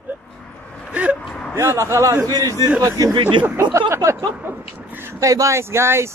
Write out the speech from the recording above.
يلا خلاص، finish this fucking video. Okay, bye guys.